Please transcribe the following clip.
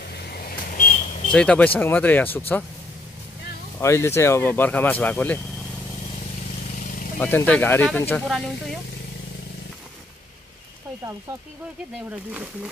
चैत वैशाख मात्रै यहाँ सुक्छ। अहिले चाहिँ अब बर्खा मास भएकोले अत्यन्तै घारी पनि छ। खै त अब सकिगयो के त, एउटा दुईटा।